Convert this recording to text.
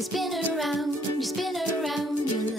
Spin around, you spin around, you.